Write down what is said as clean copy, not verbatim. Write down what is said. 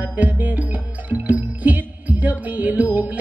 ดกระเด็น คิดจะมีลูก